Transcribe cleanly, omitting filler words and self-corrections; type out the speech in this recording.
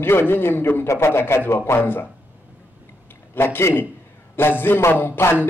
Ndio nyinyi ndio mtapata kazi wa kwanza, lakini lazima mpande.